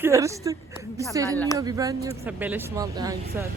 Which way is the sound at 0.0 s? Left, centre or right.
Centre.